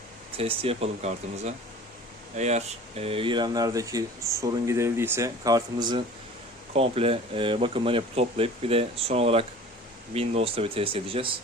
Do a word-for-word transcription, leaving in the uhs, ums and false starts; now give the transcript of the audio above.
Testi yapalım kartımıza. Eğer e, V RAM'lerdeki sorun giderildiyse kartımızı komple e, bakımlarını yapıp toplayıp bir de son olarak Windows'ta bir test edeceğiz.